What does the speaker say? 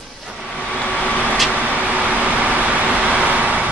(no speech)